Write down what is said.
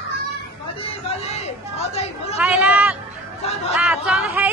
快啲，快啲，坐定，唔好係啦，嗱，進起。